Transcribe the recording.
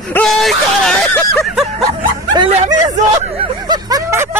Ai, caralho! Ele avisou!